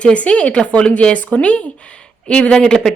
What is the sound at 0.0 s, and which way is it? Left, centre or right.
A woman's voice, left.